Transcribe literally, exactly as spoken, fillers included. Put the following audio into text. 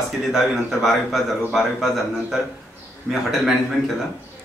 केली. दहावीनंतर बारावी पास झालो. बारावी पास झाल्यानंतर मी हॉटेल मॅनेजमेंट केलं.